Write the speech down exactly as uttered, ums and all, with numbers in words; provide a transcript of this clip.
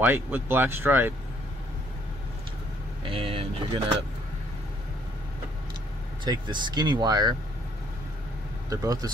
White with black stripe, and you're gonna take the skinny wire. They're both the